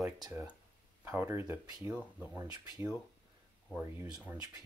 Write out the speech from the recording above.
Like to powder the peel, the orange peel, or use orange peel.